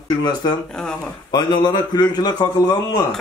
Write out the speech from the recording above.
Yurmasdan. Aynalara plyonkalar qoqilganmi?